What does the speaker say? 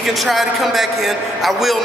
You can try to come back in. I will.